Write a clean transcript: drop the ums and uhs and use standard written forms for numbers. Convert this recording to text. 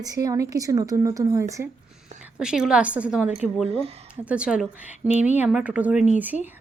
অনেক কিছু নতুন নতুন হয়েছে, তো সেগুলো আস্তে আস্তে তোমাদেরকে বলবো। তো চলো, নেমেই আমরা টোটো ধরে নিয়েছি।